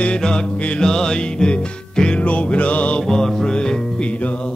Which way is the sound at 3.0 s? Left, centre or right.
Centre.